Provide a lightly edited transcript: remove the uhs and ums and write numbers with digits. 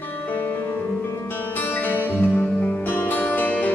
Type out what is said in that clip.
(no speech)